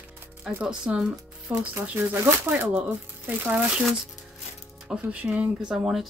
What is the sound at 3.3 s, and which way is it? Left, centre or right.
Speech, right.